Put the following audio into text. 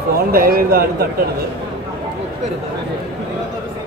Phone ദയവേത് ആരും തട്ടരുത്.